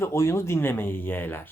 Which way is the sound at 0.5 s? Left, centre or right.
Left.